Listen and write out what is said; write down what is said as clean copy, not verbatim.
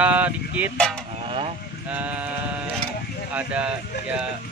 Dikit. Ada ya.